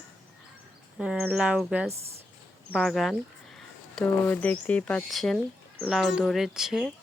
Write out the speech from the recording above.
লাউ গাছ বাগান। তো দেখতেই পাচ্ছেন লাউ ধরেছে।